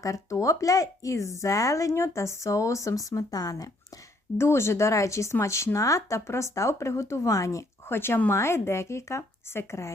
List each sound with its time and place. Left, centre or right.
0.0 s speech: left
4.4 s speech: left
7.9 s speech: left